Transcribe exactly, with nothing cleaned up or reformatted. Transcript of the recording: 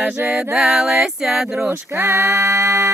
Дожидалася дружка.